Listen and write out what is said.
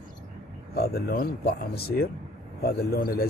هذا اللون طعم يصير، هذا اللون.